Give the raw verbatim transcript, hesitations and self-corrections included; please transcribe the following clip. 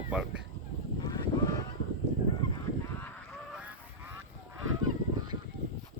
Park.